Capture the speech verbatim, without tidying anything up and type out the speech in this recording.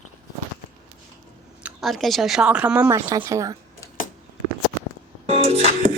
Arkadaşlar şarkıma başlayacağım.